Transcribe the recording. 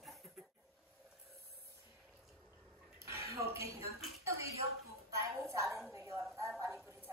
Okay, ಇದೊಂದು ಪುಟ್ಟ video, tiny challenge video ಅಂತ, ಪಾನಿಪುರಿ.